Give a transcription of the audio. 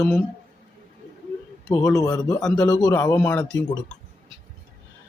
புகழும் வருதோ அந்த அளவுக்கு ஒரு அவமானத்தையும் கொடுக்கும்.